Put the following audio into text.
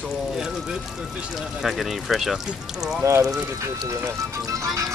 Yeah, a little bit. For a fish that Can't get any fresher. No, it doesn't get fresher than that.